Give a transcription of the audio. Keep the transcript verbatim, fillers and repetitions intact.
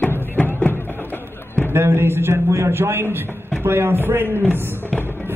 Now, ladies and gentlemen, we are joined by our friends.